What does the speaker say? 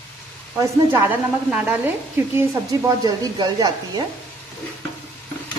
और इसमें ज़्यादा नमक ना डालें क्योंकि ये सब्जी बहुत जल्दी गल जाती है।